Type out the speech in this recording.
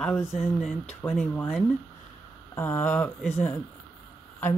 2021. Isn't I'm